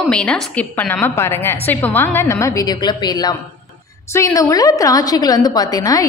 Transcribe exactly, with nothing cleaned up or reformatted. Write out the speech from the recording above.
மெயினாக ஸ்கிப் பண்ணாமல் பாருங்கள். ஸோ இப்போ வாங்க நம்ம வீடியோக்குள்ளே போயிடலாம். ஸோ இந்த உலர் திராட்சைகள் வந்து பார்த்திங்கன்னா